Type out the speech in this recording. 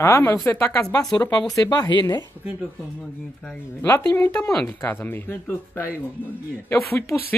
Ah, mas você tá com as vassouras pra você varrer, né? Por que não trouxe uma manguinha pra aí, hein? Lá tem muita manga em casa mesmo. Por que não trouxe pra aí uma manguinha? Eu fui pro sítio.